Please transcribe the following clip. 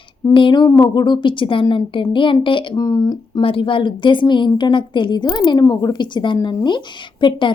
నేను మొగుడు పిచ్చిదాన్ని అంటే అండి, అంటే మరి వాళ్ళ ఉద్దేశం ఏంటో నాకు తెలీదు. నేను మొగుడు పిచ్చిదాన్ని పెట్టారు.